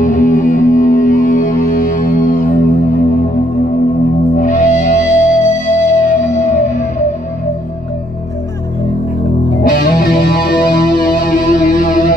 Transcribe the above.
(no speech)